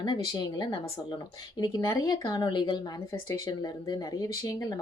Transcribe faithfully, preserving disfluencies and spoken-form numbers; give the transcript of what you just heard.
விஷயங்களை நம்ம சொல்லணும். இன்னைக்கு நிறைய காணொளிகள் மேனிஃபெஸ்டேஷன்ல இருந்து நிறைய விஷயங்கள் நம்ம.